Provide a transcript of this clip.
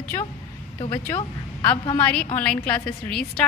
बच्चों, अब हमारी online classes restart.